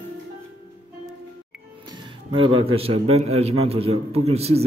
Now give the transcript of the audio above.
Merhaba arkadaşlar, ben Ercüment Hoca. Bugün sizlere